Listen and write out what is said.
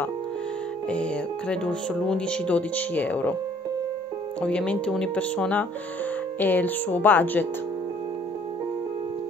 credo sull'11-12 euro. Ovviamente ogni persona e il suo budget.